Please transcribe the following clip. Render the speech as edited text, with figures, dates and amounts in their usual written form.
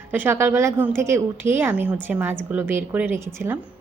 তো সকালবেলা ঘুম থেকে উঠেই আমি হচ্ছে মাছগুলো বের করে রেখেছিলাম।